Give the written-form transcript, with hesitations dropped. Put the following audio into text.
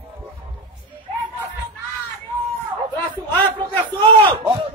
Abraço lá, professor!